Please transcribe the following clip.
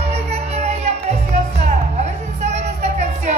Mi gente bella, preciosa. A ver si saben esta canción.